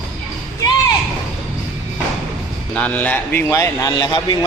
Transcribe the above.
นั่นแหละวิ่งไว้นั่นแหละครับวิ่งไว้